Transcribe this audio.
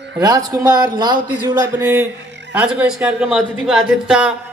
राजकुमार लाउतीज्यूलाई पनि आजको यस कार्यक्रममा अतिथिको आतिथ्यता।